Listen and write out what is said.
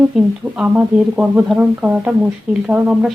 কিন্তু আমাদের গর্ভধারণ করাটা মুশকিল, কারণ আমরা।